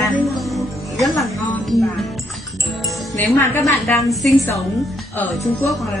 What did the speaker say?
Rất là ngon. Và nếu mà các bạn đang sinh sống ở Trung Quốc hoặc là